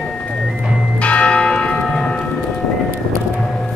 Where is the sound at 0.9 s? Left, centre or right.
Left.